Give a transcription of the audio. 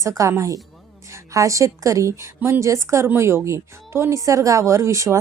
काम आहे. हा शेतकरी म्हणजेच कर्मयोगी. तो निसर्गावर विश्वास.